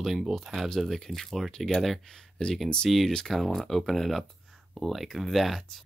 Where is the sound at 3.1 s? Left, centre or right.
Centre.